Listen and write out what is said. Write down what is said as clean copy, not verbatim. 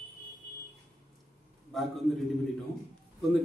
Back வந்து ready பண்ணிட்டோம். இப்போ வந்து.